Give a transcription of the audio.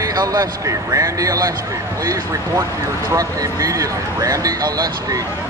Oleski, Randy Oleski, please report to your truck immediately. Randy Oleski.